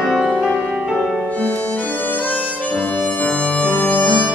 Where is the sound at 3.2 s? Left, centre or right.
Left.